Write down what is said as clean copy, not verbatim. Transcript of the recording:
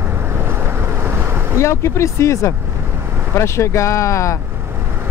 E é o que precisa para chegar.